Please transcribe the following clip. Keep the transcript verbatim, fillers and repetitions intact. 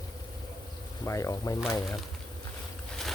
ใบออกไม่ไหม้ครับ